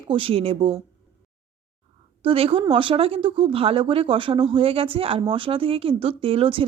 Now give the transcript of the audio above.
কষিয়ে নেব। তো দেখুন, মশলাটা কিন্তু খুব ভালো করে কষানো হয়ে গেছে আর মশলা থেকে কিন্তু তেলও ছেড়ে।